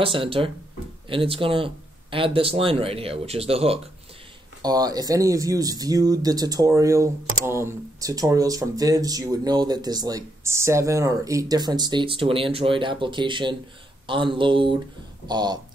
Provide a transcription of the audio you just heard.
Press enter, and it's going to add this line right here, which is the hook. If any of you's viewed the tutorials from Vivz, you would know that there's like 7 or 8 different states to an Android application: on load,